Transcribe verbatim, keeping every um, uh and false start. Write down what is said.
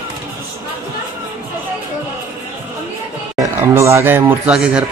हम लोग आ गए मुर्तज़ा के घर।